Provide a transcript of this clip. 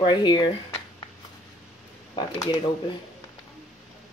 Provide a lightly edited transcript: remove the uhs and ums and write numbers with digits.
Right here. If I could get it open.